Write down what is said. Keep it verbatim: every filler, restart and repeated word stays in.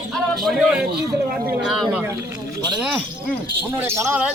ஆமா. உடனே உன்னுடைய கணவனை.